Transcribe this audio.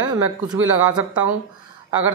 मैं कुछ भी लगा सकता हूँ। अगर।